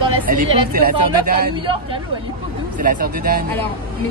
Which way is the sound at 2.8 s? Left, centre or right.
Right.